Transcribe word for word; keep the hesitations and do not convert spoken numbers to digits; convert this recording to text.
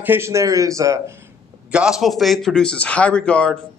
Application there is uh, gospel faith produces high regard.